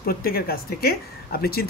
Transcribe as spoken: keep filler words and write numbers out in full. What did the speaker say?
প্রত্যেকের কাছ থেকে আপনি চিন্তা।